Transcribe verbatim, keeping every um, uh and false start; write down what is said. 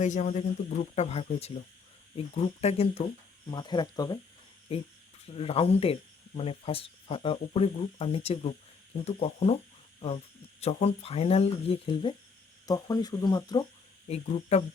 এই যে আমাদের কিন্তু গ্রুপটা ভাগ হয়েছিল, এই গ্রুপটা কিন্তু মাথায় রাখতে হবে। এই রাউন্ডের মানে ফার্স্ট উপরের গ্রুপ আর নিচের গ্রুপ কিন্তু কখনো যখন ফাইনাল গিয়ে খেলবে তখনই শুধুমাত্র এই গ্রুপটা।